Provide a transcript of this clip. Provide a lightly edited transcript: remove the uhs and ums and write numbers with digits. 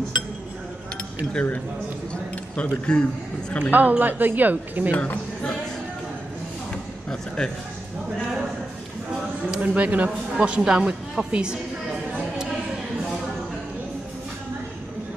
Interior. Like the goo that's coming out. Oh, like the yolk, you mean? Yeah, that's egg. And we're going to wash them down with coffees.